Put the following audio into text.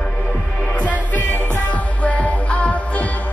10 feet tall, where are the